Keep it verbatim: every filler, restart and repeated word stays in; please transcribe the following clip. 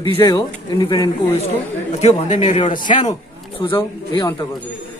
विजय हो इन्डिपेन्डेन्टको उयसको। त्यो भन्दै मेरो एउटा सानो सुझाव यही अन्त गर्छु।